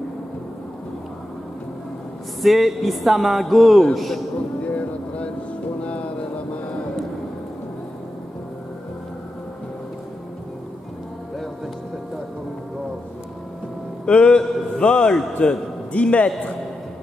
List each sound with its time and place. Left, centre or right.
2.4 s speech: centre
4.6 s vehicle: left
5.8 s a sound: left
14.0 s a man's voice: left